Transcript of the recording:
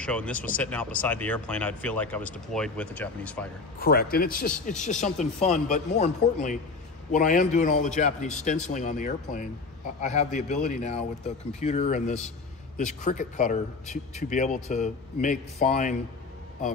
Show and this was sitting out beside the airplane, I'd feel like I was deployed with a Japanese fighter. Correct, and it's just something fun, but more importantly, when I am doing all the Japanese stenciling on the airplane, I have the ability now with the computer and this Cricut cutter to be able to make fine